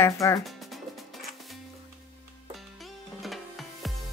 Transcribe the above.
Server.